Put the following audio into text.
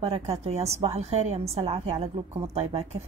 وبركاته. يا صباح الخير، يا مساء العافية على قلوبكم الطيبة. كيف؟